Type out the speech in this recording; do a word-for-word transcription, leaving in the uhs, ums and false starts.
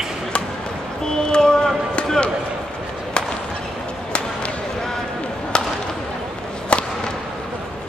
Four, two.